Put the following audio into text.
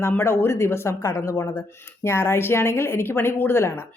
നമ്മുടെ ഒരു ദിവസം കടന്നു പോണത്. ഞായറാഴ്ചയാണെങ്കിൽ എനിക്ക് പണി കൂടുതലാണ്.